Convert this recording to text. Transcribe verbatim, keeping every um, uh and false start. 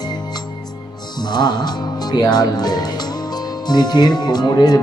মা কেয়ারলেস, নিজের কোমরের।